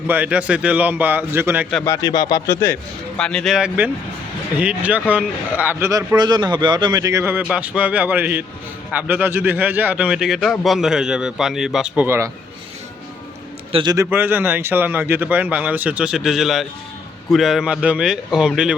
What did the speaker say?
বা এটা সেতে লম্বা যে কোনো একটা বাটি বা পাত্রতে পানি দিয়ে রাখবেন। হিট যখন আর্দ্রতার প্রয়োজন হবে অটোমেটিক এভাবে বাষ্প হবে। আবার হিট আর্দ্রতা যদি হয়ে যায় অটোমেটিক এটা বন্ধ হয়ে যাবে পানি বাষ্প করা। তো যদি প্রয়োজন হয় ইনশাল্লাহ নক দিতে পারেন। বাংলাদেশের 64 জেলায় কুরিয়ারের মাধ্যমে হোম ডেলিভারি।